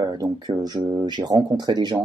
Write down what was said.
Donc j'ai rencontré des gens.